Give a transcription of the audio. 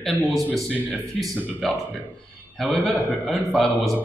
In-laws were soon effusive about her. However, her own father was a